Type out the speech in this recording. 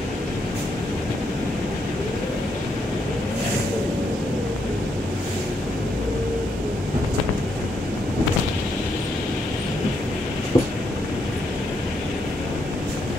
(no speech)